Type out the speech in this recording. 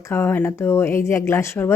খাওয়া হয় না। তো এই যে এক গ্লাস শরবত।